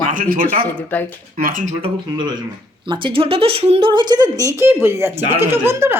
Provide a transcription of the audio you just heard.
মাছের ঝোলটা খুব সুন্দর হয়েছে মা। মাছের ঝোলটা তো সুন্দর হয়েছে, তো দেখেই বোঝা যাচ্ছে। দেখেছো বন্ধুরা?